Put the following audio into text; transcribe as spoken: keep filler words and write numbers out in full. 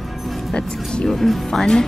That's cute and fun.